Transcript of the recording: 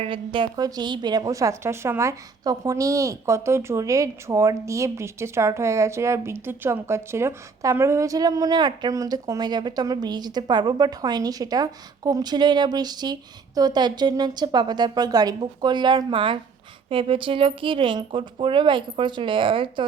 দেখো যেই বেরাবো 7টার সময় তখনই কত জোরে ঝড় দিয়ে বৃষ্টি স্টার্ট হয়ে গেছিলো আর বিদ্যুৎ চমকাচ্ছিলো। তা আমরা ভেবেছিলাম মনে হয় 8টার মধ্যে কমে যাবে, তো আমরা বেরিয়ে যেতে পারবো, বাট হয়নি, সেটা কমছিলোই না বৃষ্টি। তো তার জন্য হচ্ছে বাবা তারপর গাড়ি বুক করলো, আর মা ভেবেছিলো কি রেনকোট পরে বাইকে করে চলে যাবে। তো।